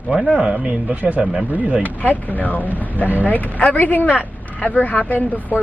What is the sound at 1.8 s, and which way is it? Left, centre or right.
Speech, left.